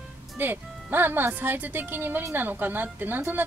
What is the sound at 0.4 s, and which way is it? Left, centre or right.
A woman's voice, right.